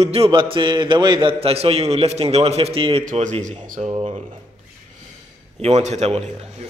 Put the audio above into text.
Do, but the way that I saw you lifting the 150, it was easy. So you won't hit a wall here.